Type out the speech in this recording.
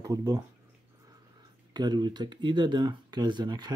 Állapotba kerültek ide, de kezdenek.